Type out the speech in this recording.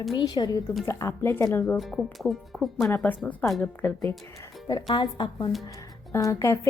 मी शरयू तुमचं आपल्या चॅनलवर खूप खूप खूप मनापासून स्वागत करते. तर आज आपण कॅफे.